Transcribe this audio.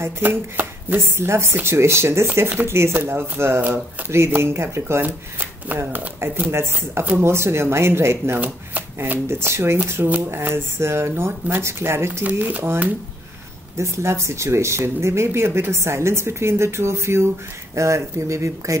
I think this love situation, this definitely is a love reading, Capricorn. I think that's uppermost on your mind right now. And it's showing through as not much clarity on this love situation. There may be a bit of silence between the two of you. You may be kind